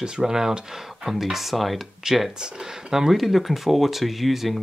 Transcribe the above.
Just run out on these side jets. Now I'm really looking forward to using